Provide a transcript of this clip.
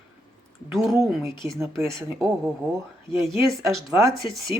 Дурум якийсь написаний. Ого-го. Яєць аж 27.